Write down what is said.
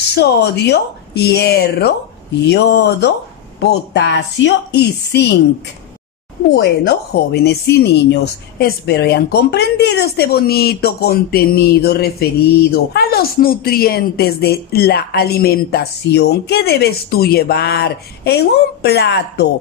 Sodio, hierro, yodo, potasio y zinc. Bueno, jóvenes y niños, espero hayan comprendido este bonito contenido referido a los nutrientes de la alimentación que debes tú llevar en un plato.